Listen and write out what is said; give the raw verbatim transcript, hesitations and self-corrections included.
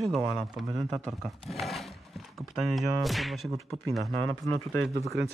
Goła lampa, wentylatorka. Tylko pytanie, gdzie ona kurwa się go tu podpina. No na pewno tutaj jest do wykręcenia.